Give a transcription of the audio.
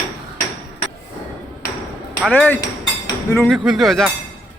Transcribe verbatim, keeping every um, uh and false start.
আরে তুই লুঙ্গি খুলতে হয়, যা।